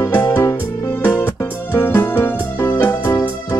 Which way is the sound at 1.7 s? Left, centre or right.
Left.